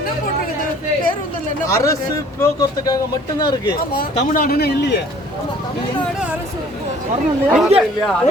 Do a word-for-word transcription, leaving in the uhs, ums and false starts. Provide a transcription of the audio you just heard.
என்ன போட்டிருக்குது பேருந்துல? என்ன? அரசு போக்குவரத்துக்காக மட்டும்தான் இருக்கு. தமிழ்நாடுன்னு இல்லையே. ஆமா, தமிழ்நாடு அரசு. வரணும் இல்லையா?